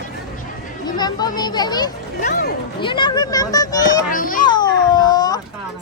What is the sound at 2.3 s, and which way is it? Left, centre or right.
Speech, left.